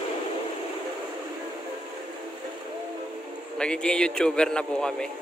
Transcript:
Magiging YouTuber na po kami.